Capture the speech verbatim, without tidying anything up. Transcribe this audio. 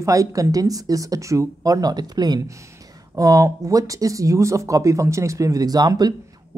Contents is a true or not? Explain. Uh, what is use of copy function? Explain with example.